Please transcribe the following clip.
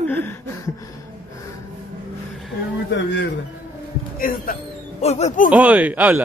Qué puta mierda. Eso está. ¡Uy, pues, pum! Oye, habla.